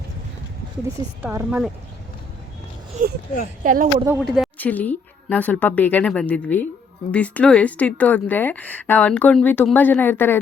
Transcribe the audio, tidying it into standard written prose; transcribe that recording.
This is ಅರಮನೆ. ಎಲ್ಲ ಒಡೆದೋಗ್ಬಿಟ್ಟಿದೆ. Actually ನಾವು ಸ್ವಲ್ಪ ಬೇಗನೆ ಬಂದಿದ್ವಿ. ಬಿಸಿಲು ಎಷ್ಟಿತ್ತು ಅಂದರೆ ನಾವು ಅಂದ್ಕೊಂಡ್ವಿ ತುಂಬ ಜನ ಇರ್ತಾರೆ.